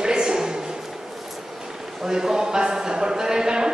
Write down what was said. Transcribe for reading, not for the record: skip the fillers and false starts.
Precio o de cómo pasas la puerta del galón.